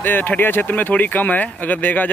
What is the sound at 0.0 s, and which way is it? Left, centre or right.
Speech, left.